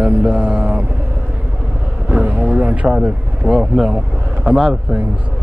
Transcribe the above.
And you know, we're going to try to, well, no, I'm out of things.